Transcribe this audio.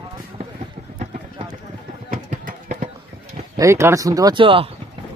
এই কানে শুনতে পাচ্ছ?